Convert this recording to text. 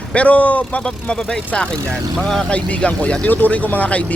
Pero mababait sa akin yan. Mga kaibigan ko yan. Tinuturing ko mga kaibigan.